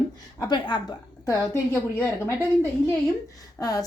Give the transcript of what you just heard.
அப்போ தெரியக்கூடியதாக இருக்கும். மற்றது இந்த இலையும்.